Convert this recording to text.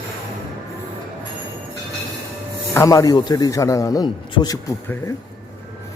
아마리 호텔이 자랑하는 조식 뷔페.